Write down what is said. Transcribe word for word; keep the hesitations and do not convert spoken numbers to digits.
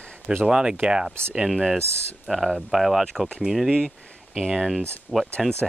There's a lot of gaps in this uh, biological community, and what tends to